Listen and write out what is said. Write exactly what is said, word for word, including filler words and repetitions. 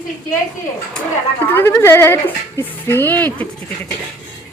చేసి చూడు ఎలా.